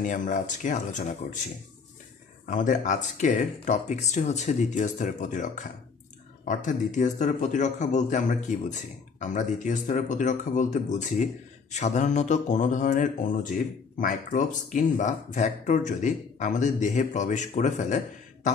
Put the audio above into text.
নিয়ে আমরা আজকে আলোচনা করছি। আমাদের আজকের টপিকসটি হচ্ছে দ্বিতীয় স্তরের প্রতিরক্ষা। অর্থাৎ দ্বিতীয় স্তরের প্রতিরক্ষা বলতে আমরা কি বুঝি? আমরা দ্বিতীয় স্তরের প্রতিরক্ষা বলতে বুঝি সাধারণত কোনো ধরনের অণুজীব, মাইক্রোবস কিংবা ভেক্টর যদি আমাদের দেহে প্রবেশ করে ফেলে,